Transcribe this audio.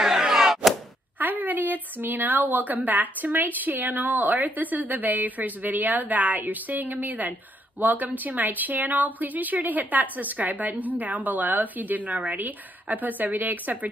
Hi everybody, it's Mina. Welcome back to my channel, or if this is the very first video that you're seeing of me, then welcome to my channel. Please be sure to hit that subscribe button down below if you didn't already. I post every day except for